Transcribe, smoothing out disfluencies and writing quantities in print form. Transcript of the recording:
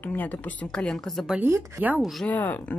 У меня, допустим, коленка заболит, я уже